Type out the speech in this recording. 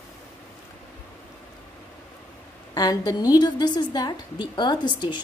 And the need of this is that the earth station.